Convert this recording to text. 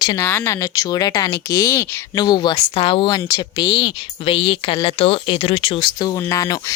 నన్ను చూడటానికి నువ్వు వస్తావు అని చెప్పి 1000 కళ్ళతో ఎదురు చూస్తూ ఉన్నాను.